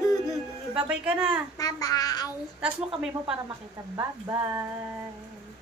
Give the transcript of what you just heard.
Bye-bye ka na. Bye-bye. Taas mo kamay mo para makita. Bye-bye.